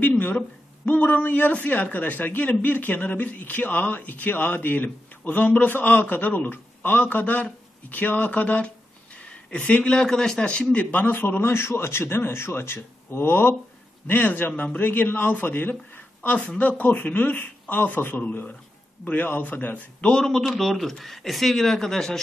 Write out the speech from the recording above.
Bilmiyorum. Bu buranın yarısı ya arkadaşlar. Gelin bir kenara biz 2A 2A diyelim. O zaman burası A kadar olur. A kadar, 2A kadar. Sevgili arkadaşlar, şimdi bana sorulan şu açı değil mi? Şu açı. Hop. Ne yazacağım ben buraya? Gelin alfa diyelim. Aslında kosinüs alfa soruluyor. Buraya alfa dersin. Doğru mudur? Doğrudur. Sevgili arkadaşlar.